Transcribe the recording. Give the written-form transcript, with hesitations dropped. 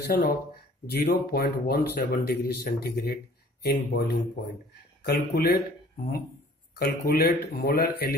Of 0.17 degree centigrade in boiling point. Calculate molar.